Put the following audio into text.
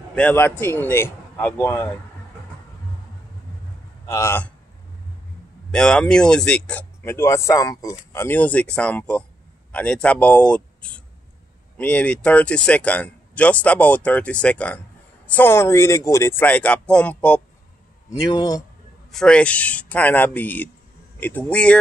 Mi have a thing deh a gwaan. Mi have a music. Mi do a sample, a music sample, and it's about maybe 30 seconds, just about 30 seconds. Sound really good. It's like a pump up, new, fresh kind of beat. It weird.